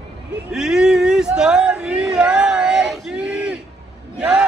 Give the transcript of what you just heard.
Η ιστορία έχει μια